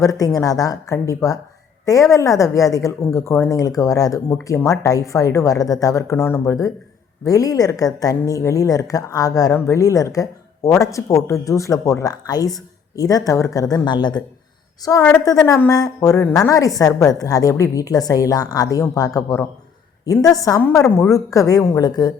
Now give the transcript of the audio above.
தவிர்த்தீங்கன்னா தான் கண்டிப்பாக தேவையில்லாத வியாதிகள் உங்கள் குழந்தைங்களுக்கு வராது. முக்கியமாக டைஃபாய்டு வர்றதை தவிர்க்கணும் பொழுது வெளியில் இருக்க தண்ணி, வெளியில் இருக்க ஆகாரம், வெளியில் இருக்க உடச்சி போட்டு ஜூஸில் போடுற ஐஸ், இதை தவிர்க்கிறது நல்லது. ஸோ அடுத்தது நம்ம ஒரு நன்னாரி சர்பத், அதை எப்படி வீட்டில் செய்யலாம் அதையும் பார்க்க போகிறோம். இந்த சம்மர் முழுக்கவே உங்களுக்கு.